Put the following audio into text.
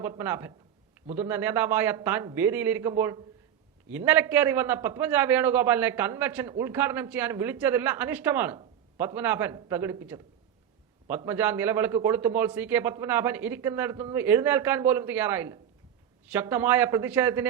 പത്മനാഭൻ. മുതിർന്ന നേതാവായ താൻ വേദിയിലിരിക്കുമ്പോൾ ഇന്നലെ കയറി വന്ന പത്മജ വേണുഗോപാലിനെ കൺവെൻഷൻ ഉദ്ഘാടനം ചെയ്യാൻ വിളിച്ചതില്ല അനിഷ്ടമാണ് പത്മനാഭൻ പ്രകടിപ്പിച്ചത്. പത്മജ നിലവിളക്ക് കൊളുത്തുമ്പോൾ CK Padmanabhan ഇരിക്കുന്നിടത്തുനിന്ന് എഴുന്നേൽക്കാൻ പോലും തയ്യാറായില്ല. ശക്തമായ പ്രതിഷേധത്തിന്റെ